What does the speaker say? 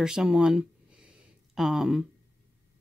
Someone.